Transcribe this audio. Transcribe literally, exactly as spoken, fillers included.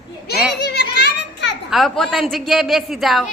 હે? હવે પોતાની જગ્યાએ બેસી જાઓ.